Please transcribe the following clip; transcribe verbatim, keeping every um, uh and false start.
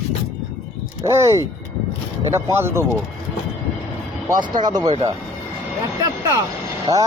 এই এটা পাঁচ দেবো, পাঁচ টাকা দেবো এটা। একটা একটা। হ্যাঁ।